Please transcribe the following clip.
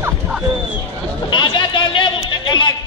Ada dalle bu.